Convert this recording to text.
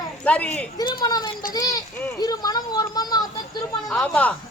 சரி. திருமணம் என்பது இரு மனம் ஒரு மனமாகத்தான் திருமணம். ஆமா.